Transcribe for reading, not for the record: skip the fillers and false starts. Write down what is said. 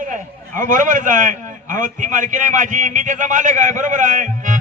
अहो बरोबरच आहे. अहो ती मालकी नाही माझी, मी त्याचा मालक आहे, बरोबर आहे.